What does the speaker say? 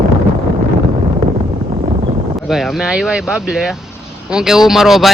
ભાઈ, અમે આવ્યા બાબલે. હું કેવું મારો ભાઈ.